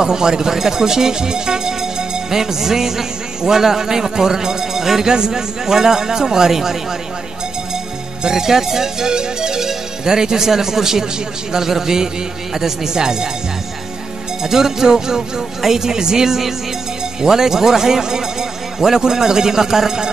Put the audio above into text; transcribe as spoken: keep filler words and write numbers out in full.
مارك بركات كلشي ما يمزين ولا ما يمقرن غير قزن ولا تمغارين بركات داريتو سالم كلشي ضرب ربي هذا سني سعد أدور انتو ايتي مزيل ولا يتبو رحيم ولا كل ما تغدي مقر.